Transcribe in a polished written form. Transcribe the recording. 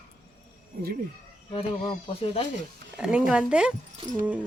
நீங்கள் வந்து.